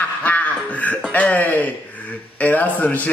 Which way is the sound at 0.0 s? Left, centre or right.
Left.